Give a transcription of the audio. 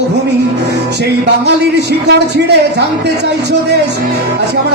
ভূমি, সেই বাঙালির শিকড় ছিঁড়ে জানতে চাইছো দেশ। আজকে আমরা।